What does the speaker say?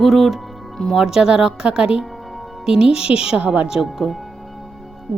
গুরুর মর্যাদা রক্ষাকারী তিনি শিষ্য হবার যোগ্য।